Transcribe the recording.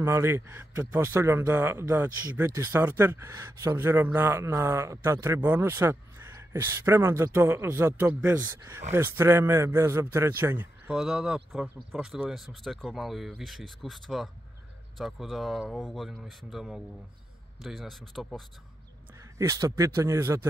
Ali pretpostavljam da ćeš biti starter s obzirom na ta tri bonusa. Jesi spreman za to bez treme, bez opterećenja? Pa da, prošle godine sam stekao malo više iskustva, tako da ovu godinu mislim da mogu da iznesem 100%. Isto pitanje i za tebe.